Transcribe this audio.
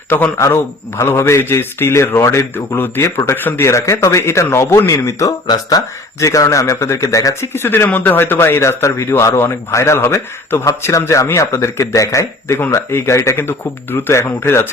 তখন আরো ভালোভাবে এই যে স্টিলের রডের ওগুলো দিয়ে প্রোটেকশন দিয়ে রাখে। তবে এটা নবনির্মিত রাস্তা, যে কারণে আমি আপনাদেরকে দেখাচ্ছি। কিছুদিনের মধ্যে হয়তোবা এই রাস্তার ভিডিও আরো অনেক ভাইরাল হবে, তো ভাবছিলাম যে আমি আপনাদেরকে দেখাই। দেখুন এই গাড়িটা কিন্তু খুব দ্রুত এখন উঠে যাচ্ছে।